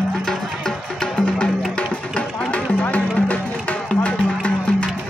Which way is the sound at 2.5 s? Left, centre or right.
Left.